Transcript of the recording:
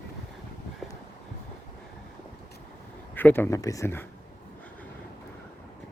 Що там написано?